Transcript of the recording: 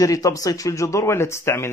تبسيط في الجذور ولا تستعمل.